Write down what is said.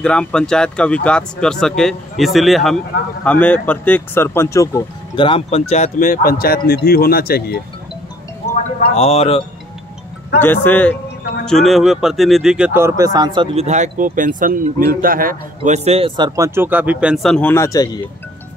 ग्राम पंचायत का विकास कर सके। इसलिए हमें प्रत्येक सरपंचों को ग्राम पंचायत में पंचायत निधि होना चाहिए। और जैसे चुने हुए प्रतिनिधि के तौर पे सांसद विधायक को पेंशन मिलता है, वैसे सरपंचों का भी पेंशन होना चाहिए।